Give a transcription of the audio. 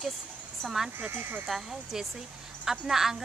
के समान प्रतीत होता है, जैसे अपना आंगन।